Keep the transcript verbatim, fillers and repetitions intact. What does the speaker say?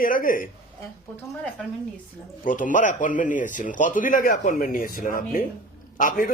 এর আগে? প্রথমবার অ্যাপয়েন্টমেন্ট নিয়েছিলাম। প্রথমবার অ্যাপয়েন্টমেন্ট নিয়েছিলেন। কতদিন আগে অ্যাপয়েন্টমেন্ট নিয়েছিলেন আপনি? আপনি একটু।